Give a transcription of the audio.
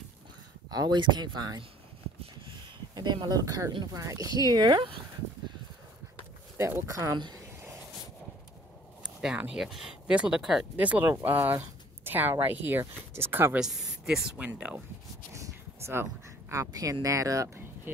Always can't find. And then my little curtain right here that will come down here. This little curtain, this little towel right here just covers this window. So I'll pin that up.